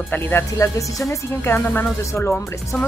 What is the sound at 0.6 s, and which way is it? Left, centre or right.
Speech, left.